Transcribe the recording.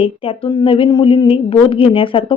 त्यातून नवीन मुलींनी बोध घेण्यासारखं.